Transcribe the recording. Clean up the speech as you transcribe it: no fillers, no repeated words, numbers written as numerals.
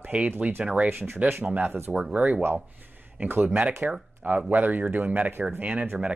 Paid lead generation traditional methods work very well, include Medicare, whether you're doing Medicare Advantage or